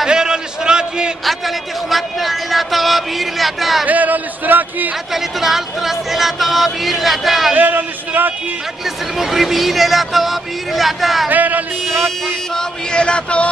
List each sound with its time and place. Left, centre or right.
0.0 s a sound: centre
1.2 s a man's voice: centre
3.8 s music: right
5.1 s a man's voice: centre
7.5 s music: right
8.8 s a man's voice: centre
11.2 s music: right
12.5 s a sound: left